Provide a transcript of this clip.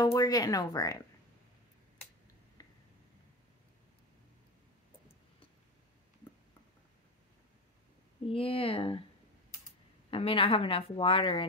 We're getting over it. Yeah. I may not have enough water.